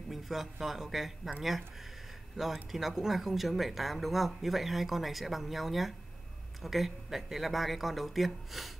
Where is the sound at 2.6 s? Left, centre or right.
Centre.